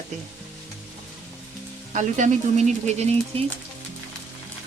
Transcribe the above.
আলুটা আমি 2 মিনিট ভেজে নিয়েছি।